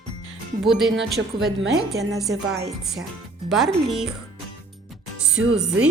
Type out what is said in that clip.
Будиночок ведмедя називається барліг. Всю зиму.